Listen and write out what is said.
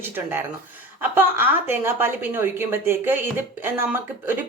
ഒഴിച്ചിട്ടുണ്ടായിരുന്നു. അപ്പോൾ ആ തേങ്ങാപ്പാൽ പിന്നെ ഒഴിക്കുമ്പോഴത്തേക്ക് ഇത് നമുക്ക് ഒരു